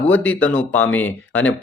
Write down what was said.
ભગવતી તનુ પામી અને.